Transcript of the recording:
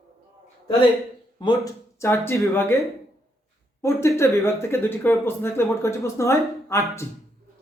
তাহলে মোট চারটি বিভাগে প্রত্যেকটা বিভাগ থেকে দুটি করে প্রশ্ন থাকলে মোট কয়টি প্রশ্ন হয়? আটটি।